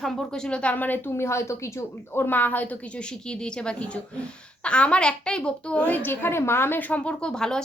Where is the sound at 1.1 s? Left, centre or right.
Left.